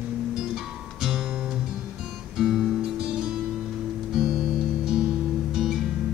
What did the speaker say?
(no speech)